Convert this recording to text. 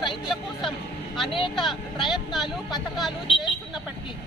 రైతుల కోసం అనేక ప్రయత్నాలు, పథకాలు చేస్తున్నప్పటికీ.